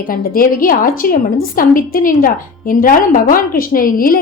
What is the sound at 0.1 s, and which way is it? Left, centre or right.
Speech, left.